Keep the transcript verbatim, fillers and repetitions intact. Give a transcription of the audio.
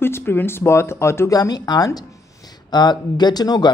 Which prevents both autogamy and uh, geitonogamy.